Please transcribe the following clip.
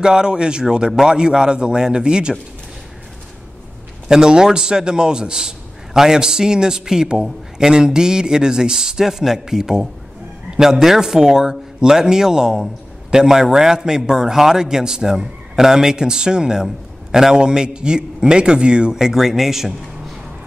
God, O Israel, that brought you out of the land of Egypt. And the Lord said to Moses, I have seen this people, and indeed it is a stiff-necked people. Now therefore let me alone, that my wrath may burn hot against them, and I may consume them, and I will make of you a great nation.